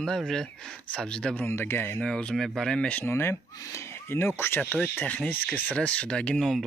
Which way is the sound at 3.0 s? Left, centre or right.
Left.